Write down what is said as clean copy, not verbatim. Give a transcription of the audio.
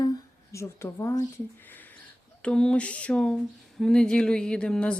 Жовтуваті, тому що в неділю їдемо на